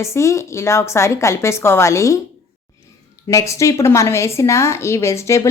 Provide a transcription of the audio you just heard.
ఇలా ఒకసారి కలిపేసుకోవాలి. నెక్స్ట్ ఇప్పుడు మనం వేసిన ఈ వెజిటేబుల్.